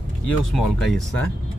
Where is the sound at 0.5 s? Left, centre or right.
Centre.